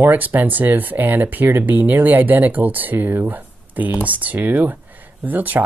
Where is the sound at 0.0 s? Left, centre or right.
Right.